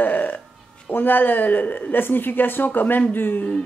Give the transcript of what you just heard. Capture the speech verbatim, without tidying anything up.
On a la, la, la signification quand même du,